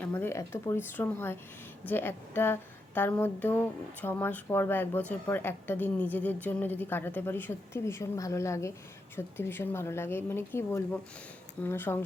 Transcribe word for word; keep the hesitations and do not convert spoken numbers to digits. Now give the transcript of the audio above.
আমাদের এত পরিশ্রম হয় যে একটা তার মধ্যেও ছ মাস পর বা এক বছর পর একটা দিন নিজেদের জন্য যদি কাটাতে পারি, সত্যি ভীষণ ভালো লাগে, সত্যি ভীষণ ভালো লাগে। মানে কি বলবো, সংসার।